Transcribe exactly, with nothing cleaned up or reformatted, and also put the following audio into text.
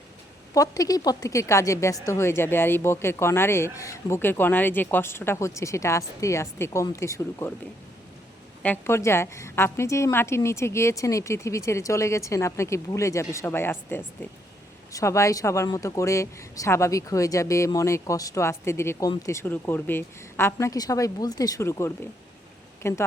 প্রত্যেকেই প্রত্যেকের কাজে ব্যস্ত হয়ে যাবে। আর এই বুকের কর্নারে বুকের কর্নারে যে কষ্টটা হচ্ছে সেটা আস্তে আস্তে কমতে শুরু করবে। এক পর্যায়ে আপনি যে এই মাটির নিচে গিয়েছেন, এই পৃথিবী ছেড়ে চলে গেছেন, আপনাকে ভুলে যাবে সবাই আস্তে আস্তে। সবাই সবার মতো করে স্বাভাবিক হয়ে যাবে, মনে কষ্ট আস্তে ধীরে কমতে শুরু করবে, আপনাকে সবাই ভুলতে শুরু করবে। কিন্তু।